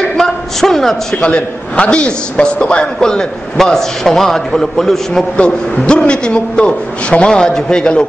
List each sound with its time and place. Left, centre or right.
0.2 s a sound: centre
1.1 s a man's voice: centre
5.4 s a man's voice: centre